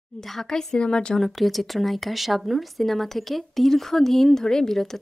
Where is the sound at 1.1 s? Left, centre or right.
Centre.